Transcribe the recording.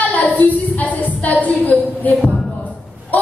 La justice a ses statuts de dépendance.